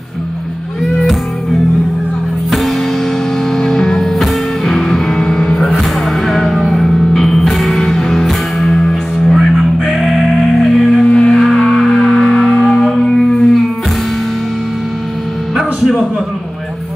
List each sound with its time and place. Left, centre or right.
3.5 s music: centre
11.1 s music: centre
11.5 s a sound: centre